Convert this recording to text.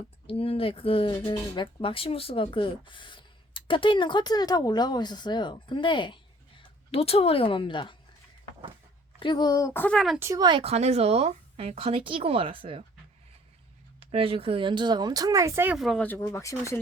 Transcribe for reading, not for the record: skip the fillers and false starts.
있는데 막시무스가 그 곁에 있는 커튼을 타고 올라가고 있었어요. 근데 놓쳐버리고 맙니다. 그리고 커다란 튜바의 관에서, 아니 관에 끼고 말았어요. 그래가지고 그 연주자가 엄청나게 세게 불어가지고 막시무스를.